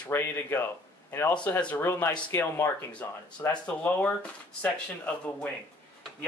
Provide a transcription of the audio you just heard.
Ready to go. And it also has a real nice scale markings on it. So that's the lower section of the wing. The